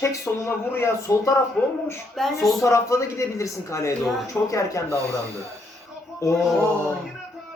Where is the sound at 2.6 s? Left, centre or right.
Left.